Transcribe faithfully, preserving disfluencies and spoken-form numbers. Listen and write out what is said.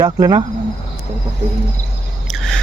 ডাকলে না?